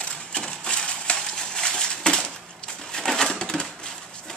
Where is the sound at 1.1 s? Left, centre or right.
Centre.